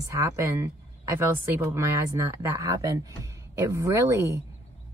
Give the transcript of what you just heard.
Happened. I fell asleep, opened my eyes, and that happened. It really